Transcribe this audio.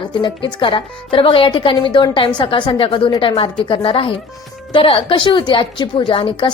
आरती नक्कीच करा. तर बघा, या ठिकाणी मी दोन टाइम, सकाळ संध्याकाळ दोन्ही टाइम आरती करणार आहे. तर कशी होती आजची पूजा आणि